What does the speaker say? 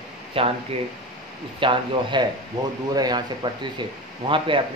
चांद जो है बहुत दूर है यहाँ से पृथ्वी से, वहाँ पे अपने।